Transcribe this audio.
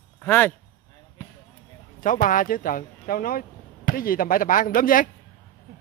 2 6-3 chứ trời, sao nói cái gì tầm bậy tầm bạ tùm lum vậy?